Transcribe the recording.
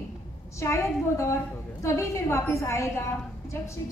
शायद वो दौर कभी फिर वापस आएगा जब।